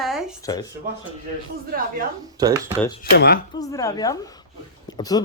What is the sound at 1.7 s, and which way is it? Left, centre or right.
Speech, right.